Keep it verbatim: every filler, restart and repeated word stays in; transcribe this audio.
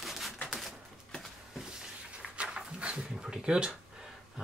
It's looking pretty good.